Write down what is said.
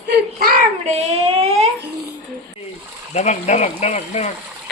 थांब रे. डबक डबक डबक डबक.